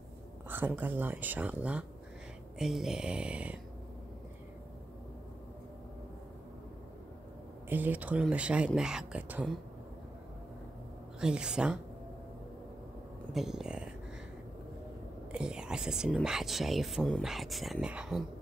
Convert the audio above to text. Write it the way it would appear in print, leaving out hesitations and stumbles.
خلق الله إن شاء الله. اللي يدخلوا مشاهد ما حقتهم غلسة على أساس إنه ما حد شايفهم وما حد سامعهم.